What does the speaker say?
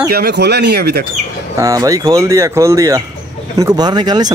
कि हमें खोला नहीं है अभी तक। हाँ भाई खोल दिया, खोल दिया। इनको बाहर निकालने से।